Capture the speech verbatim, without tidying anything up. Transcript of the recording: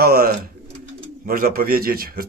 Można powiedzieć,